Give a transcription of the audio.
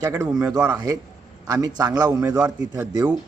आमच्याकडे उमेदवार आहेत, आम्ही चांगला उमेदवार तिथं देऊ.